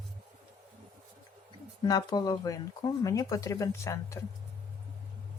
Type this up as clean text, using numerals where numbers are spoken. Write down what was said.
На половинку. Мені потрібен центр.